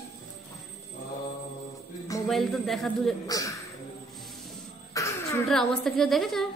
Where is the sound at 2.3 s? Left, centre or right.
Centre.